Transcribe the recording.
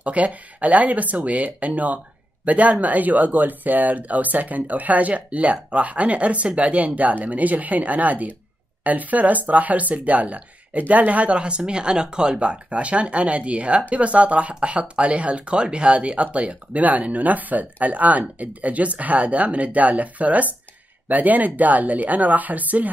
Okay، الآن اللي بسويه انه بدال ما اجي وأقول third أو second أو حاجة، لا، راح أنا ارسل بعدين داله. من اجي الحين أنادي ال first راح ارسل داله، الدالة هذا راح اسميها أنا callback، فعشان اناديها ببساطة راح أحط عليها ال call بهذه الطريقة، بمعنى انه نفذ الآن الجزء هذا من الدالة first، بعدين الدالة اللي أنا راح أرسلها.